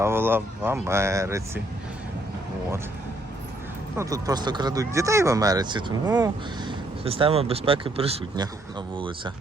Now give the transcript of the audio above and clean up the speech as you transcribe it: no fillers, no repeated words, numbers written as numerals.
Правила в Америці. От. Ну, тут просто крадуть дітей в Америці, тому система безпеки присутня на вулиця.